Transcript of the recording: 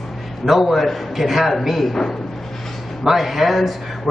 No one can have me. My hands were